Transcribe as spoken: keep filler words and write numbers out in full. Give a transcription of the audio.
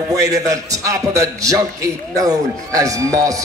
Way to the top of the junk heap known as Moss.